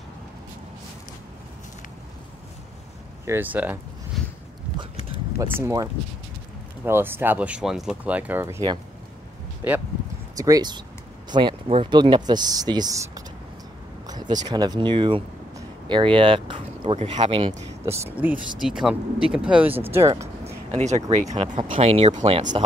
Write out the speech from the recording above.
Here's what some more well-established ones look like over here. But yep, it's a great plant. We're building up this kind of new area. We're having the leaves decompose into dirt, and these are great kind of pioneer plants to help.